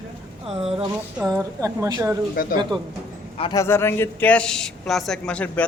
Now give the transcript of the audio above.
আর এক মাসের বেতন। 8,000 ringgit cash plus এক মাসের।